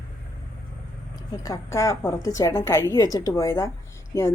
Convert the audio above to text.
അപ്പം കക്ക പുറത്ത് ചേട്ടൻ കഴുകി വെച്ചിട്ട് പോയതാ. ഇനി.